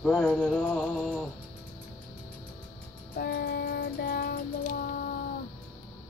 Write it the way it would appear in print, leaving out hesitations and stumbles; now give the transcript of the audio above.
Burn it all. Burn down the wall.